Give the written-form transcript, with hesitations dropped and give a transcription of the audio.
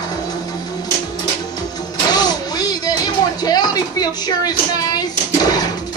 Oh, wee, that immortality field sure is nice.